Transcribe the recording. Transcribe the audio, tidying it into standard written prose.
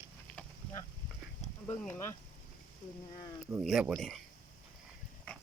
นะ มาเบิ่งนี่มา คือนา เบิ่งอีกแล้วบ่นี่